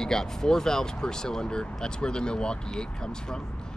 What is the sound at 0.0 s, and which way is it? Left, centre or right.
Speech, centre.